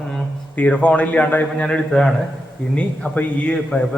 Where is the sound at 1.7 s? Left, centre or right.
Centre.